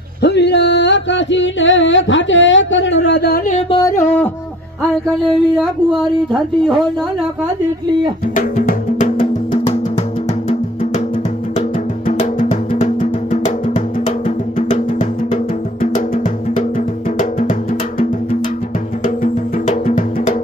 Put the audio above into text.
વીરા કાશીને ઘાટે કર્ણ રાજાને માર્યો, આ કને વીરા કુંવારી ધરતી હો નાના કા જેટલી.